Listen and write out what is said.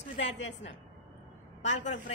తయారు చేసిన పాలకూర ఫ్రై.